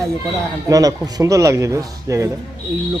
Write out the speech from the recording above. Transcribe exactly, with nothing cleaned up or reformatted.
ইয়ে করা। না না, খুব সুন্দর লাগছে বেশ জায়গাটা। এই।